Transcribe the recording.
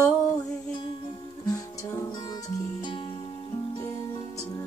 Going, don't keep in.